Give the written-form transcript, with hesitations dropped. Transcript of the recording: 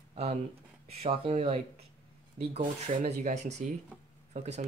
Shockingly, like, the gold trim, as you guys can see, focus on.